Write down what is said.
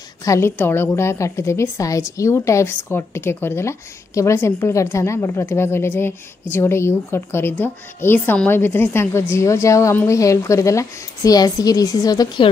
ଖାଲି ତଳ ଗୁଡ଼ା କାଟିଦେବି, size you type cut ଟିକେ କରିଦେଲା। କେବଳ ସିମ୍ପଲ୍ କାଟିଥାନ୍ତା, ବଟ୍ ପ୍ରତିଭା କହିଲେ ଯେ କିଛି ଗୋଟେ you cut କରିଦିଅ। ଏଇ ସମୟ ଭିତରେ ତାଙ୍କ ଝିଅ ଯାଉ ଆମକୁ ହେଲ୍ପ କରିଦେଲା। ସିଏ ଆସିକି ରିଷି ସହିତ ଖେଳୁ।